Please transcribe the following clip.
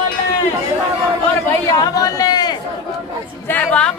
और भैया बोले जय बाबा।